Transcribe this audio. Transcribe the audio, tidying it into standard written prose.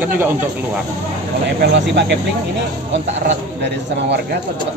Juga untuk keluar. Kalau evaluasi Pak Kepling ini kontak erat dari sesama warga atau cepat?